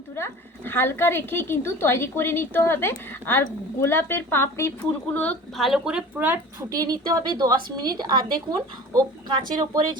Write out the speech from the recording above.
বন্ধুরা, হালকা রেখেই কিন্তু তৈরি করে নিতে হবে। আর গোলাপের পাপড়ি ফুলগুলো ভালো করে প্রায় ফুটিয়ে নিতে হবে 10 মিনিট। আর দেখুন ও কাঁচের ওপরে।